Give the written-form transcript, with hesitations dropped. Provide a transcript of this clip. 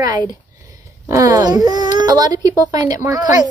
Ride. A lot of people find it more